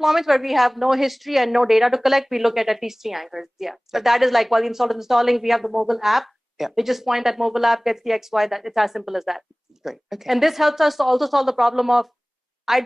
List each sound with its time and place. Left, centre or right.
0.0 s a woman's voice: centre